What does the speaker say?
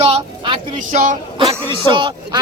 3800, 3800।